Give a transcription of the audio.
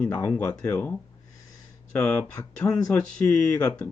나온 것 같아요. 자, 박현서 씨 같은.